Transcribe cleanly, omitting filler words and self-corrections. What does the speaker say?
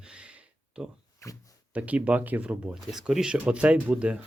То такі баки в роботі. Скоріше, оцей буде.